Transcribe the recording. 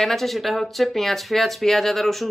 আছে সেটা হচ্ছে পেঁয়াজ, আদা রসুন।